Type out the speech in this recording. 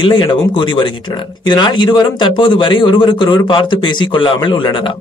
இல்லை எனவும் கூறி வருகின்றனர். இதனால் இருவரும் தற்போது வரை ஒருவருக்கொருவர் பார்த்து பேசிக் கொள்ளாமல் உள்ளனராம்.